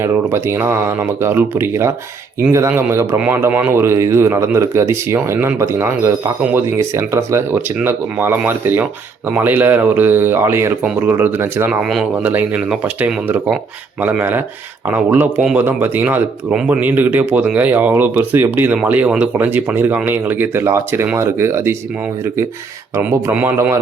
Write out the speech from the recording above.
Road பார்த்தீங்கன்னா நமக்கு அருள் புரிகிறார். இங்கே தாங்க மிக பிரம்மாண்டமான ஒரு இது நடந்திருக்கு, அதிசயம். என்னன்னு பார்த்தீங்கன்னா, இங்கே பார்க்கும்போது இங்கே சென்ட்ரஸில் ஒரு சின்ன மலை மாதிரி தெரியும். அந்த மலையில் ஒரு ஆலயம் இருக்கும் முருகரோட நினச்சி தான் நாமளும் வந்து லைன் நின்றுந்தோம். ஃபஸ்ட் டைம் வந்திருக்கோம் மலை மேலே. ஆனால் உள்ளே போகும்போது தான் பார்த்தீங்கன்னா அது ரொம்ப நீண்டுக்கிட்டே போகுதுங்க. அவ்வளோ பெருசு, எப்படி இந்த மலையை வந்து குடஞ்சி பண்ணியிருக்காங்கன்னு எங்களுக்கே தெரியல. ஆச்சரியமாக இருக்குது, அதிசயமாகவும் இருக்குது, ரொம்ப பிரம்மாண்டமாக.